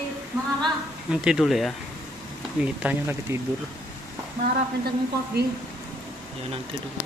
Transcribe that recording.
Mara. Nanti dulu ya. Mitanya lagi tidur. Mara pengen kopi. Ya nanti dulu.